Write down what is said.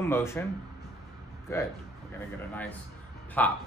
Motion. Good. We're gonna get a nice pop.